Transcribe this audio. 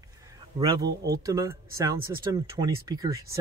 Revel Ultima sound system, 20 speaker